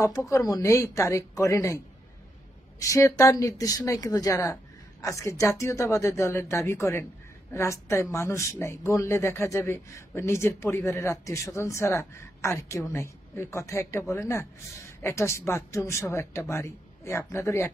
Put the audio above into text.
অপকর্ম নেই তারেক করে নাই, সে তার নির্দেশনায় কিন্তু যারা আজকে জাতীয়তাবাদের দলের দাবি করেন, রাস্তায় মানুষ নাই, গণলে দেখা যাবে নিজের পরিবারের আত্মীয় স্বজন ছাড়া আর কেউ নাই। ওই কথা একটা বলে না, একটা বাথরুম সহ একটা বাড়ি, আপনাদের।